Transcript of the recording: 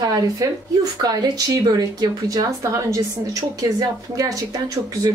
Tarifim yufka ile çiğ börek yapacağız. Daha öncesinde çok kez yaptım. Gerçekten çok güzel.